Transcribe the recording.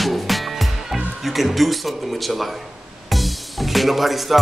You can do something with your life. Can't nobody stop.